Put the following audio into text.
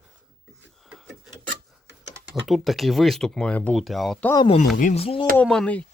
А тут такий виступ має бути, а отам воно він зломаний.